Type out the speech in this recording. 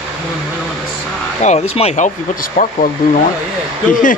One went on the side. Oh, this might help if you put the spark plug boot on. Oh, yeah.